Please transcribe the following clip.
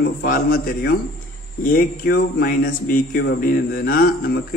நமக்கு ஃபார்முலா தெரியும். A cube minus b cube அப்படின்னு இருந்ததுன்னா நமக்கு.